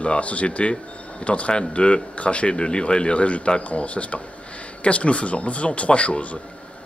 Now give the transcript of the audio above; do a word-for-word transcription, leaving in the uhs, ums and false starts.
La société est en train de cracher, de livrer les résultats qu'on s'espérait. Qu'est-ce que nous faisons? Nous faisons trois choses.